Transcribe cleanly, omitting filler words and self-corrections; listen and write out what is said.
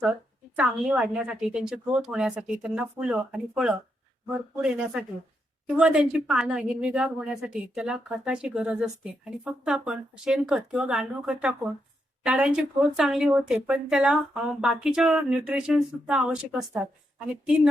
तर ती चांगली वाढण्यासाठी, त्यांची ग्रोथ होण्यासाठी, त्यांना फुलं आणि फळं भरपूर येण्यासाठी किंवा त्यांची पानं हिरवीगार होण्यासाठी त्याला खताची गरज असते. आणि फक्त आपण शेणखत किंवा गांडूळ खत टाकून झाडांची ग्रोथ चांगली होते, पण त्याला बाकीच्या न्यूट्रिशन सुद्धा आवश्यक असतात आणि ती.